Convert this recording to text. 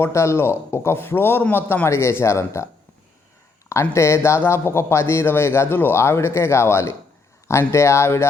హోటల్లో ఒక ఫ్లోర్ మొత్తం అడిగేశారంట. అంటే దాదాపు ఒక 10-20 గదులు ఆవిడకే కావాలి. అంటే ఆవిడ.